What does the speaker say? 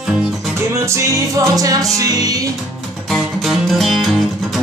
Give me T for Tennessee.